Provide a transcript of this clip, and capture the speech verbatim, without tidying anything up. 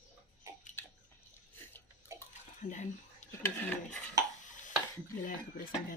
Dan kepedesan guys. Gila ya kepedesan.